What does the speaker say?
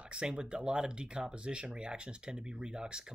Same with a lot of decomposition reactions tend to be redox.